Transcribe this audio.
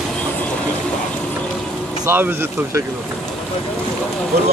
صعب زدتهم شكله.